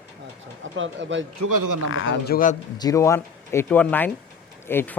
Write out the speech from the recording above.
আচ্ছা, আপনার ভাই যোগাযোগের নাম্বার? আর যোগা 0181985।